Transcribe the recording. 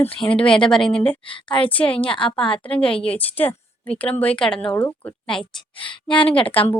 എന്നിട്ട് വേദ പറയുന്നുണ്ട്, കഴിച്ചു കഴിഞ്ഞാൽ ആ പാത്രം കഴുകി വെച്ചിട്ട് വിക്രം പോയി കിടന്നോളൂ, ഗുഡ് നൈറ്റ്, ഞാനും കിടക്കാൻ.